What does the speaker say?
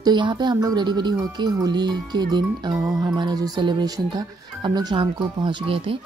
तो यहाँ पे हम लोग रेडी वेडी होके होली के दिन हमारा जो सेलिब्रेशन था, हम लोग शाम को पहुँच गए थे।